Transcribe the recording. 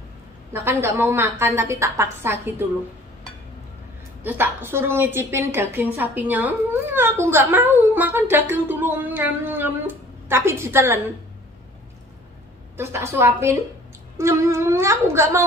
Nah kan nggak mau makan tapi tak paksa gitu loh. Terus tak suruh ngicipin daging sapinya. Aku nggak mau makan daging dulu, tapi ditelan. Terus tak suapin, aku nggak mau.